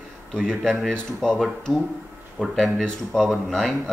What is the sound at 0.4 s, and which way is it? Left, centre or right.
Speech, centre.